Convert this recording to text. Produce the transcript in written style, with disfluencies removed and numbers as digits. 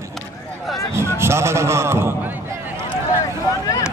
شاباش۔